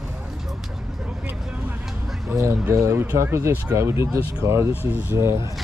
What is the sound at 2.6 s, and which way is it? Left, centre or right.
Speech, right.